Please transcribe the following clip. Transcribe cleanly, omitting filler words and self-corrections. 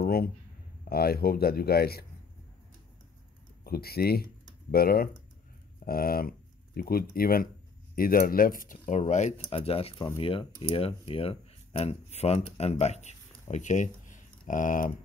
Room. I hope that you guys could see better. You could even either left or right adjust from here, here, here, and front and back. Okay.